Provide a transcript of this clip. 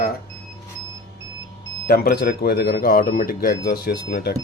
Temperature ఎక్కువైతే కనుక ఆటోమేటిక్గా ఎగ్జాస్ట్ చేసుకునే.